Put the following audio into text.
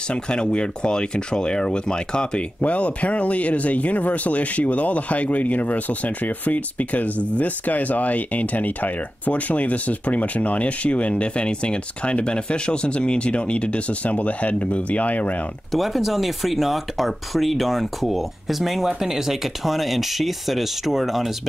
Some kind of weird quality control error with my copy. Well, apparently it is a universal issue with all the high-grade Universal Century Efreets because this guy's eye ain't any tighter. Fortunately, this is pretty much a non-issue, and if anything, it's kind of beneficial since it means you don't need to disassemble the head to move the eye around. The weapons on the Efreet Nacht are pretty darn cool. His main weapon is a katana and sheath that is stored on his